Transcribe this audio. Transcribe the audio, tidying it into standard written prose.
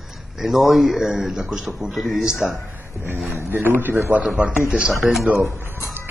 E noi da questo punto di vista nelle ultime quattro partite, sapendo